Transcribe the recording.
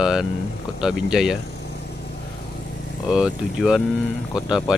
Kota Binjai ya. Tujuan Kota Padang.